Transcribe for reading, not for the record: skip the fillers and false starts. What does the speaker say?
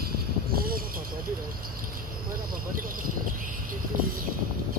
Ngono tak babati to. Kowe tak babati kok.